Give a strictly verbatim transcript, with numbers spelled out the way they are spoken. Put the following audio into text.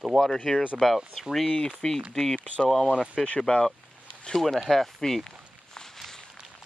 The water here is about three feet deep, so I want to fish about two and a half feet.